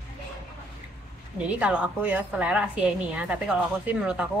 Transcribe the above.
Jadi kalau aku ya selera sih ya ini ya, tapi kalau aku sih menurut aku.